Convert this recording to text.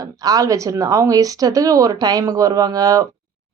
ஆள் வச்சுருந்தோம். அவங்க இஷ்டத்துக்கு ஒரு டைமுக்கு வருவாங்க.